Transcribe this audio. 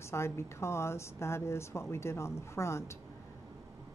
Side because that is what we did on the front.